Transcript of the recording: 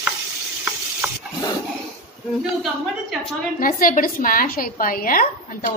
నస ఇప్పుడు స్మాష్ అయిపోయా అంత.